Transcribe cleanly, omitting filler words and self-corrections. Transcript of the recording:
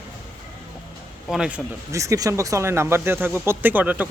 অনেক সুন্দর। ডিসক্রিপশন বক্সে অনলাইন নাম্বার দেওয়া থাকবে, প্রত্যেক অর্ডারটা।